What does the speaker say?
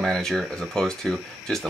Manager as opposed to just a